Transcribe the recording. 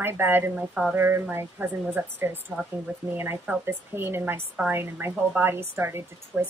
My bed, and my father and my cousin was upstairs talking with me, and I felt this pain in my spine, and my whole body started to twist.